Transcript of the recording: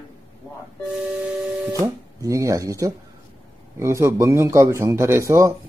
그쵸? 무슨 얘기인지 아시겠죠? 여기서 명령값을 전달해서.